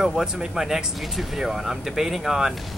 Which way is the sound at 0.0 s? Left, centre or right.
Centre.